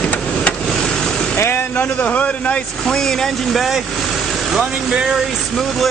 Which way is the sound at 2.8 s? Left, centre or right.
Centre.